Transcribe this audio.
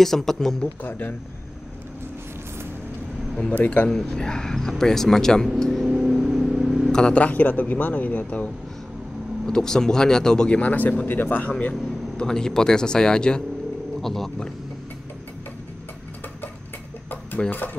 Dia sempat membuka dan memberikan ya, apa ya, semacam kata terakhir atau gimana ini, atau untuk kesembuhannya atau bagaimana, saya pun tidak paham ya. Itu hanya hipotesa saya aja. Allah Akbar. Banyak.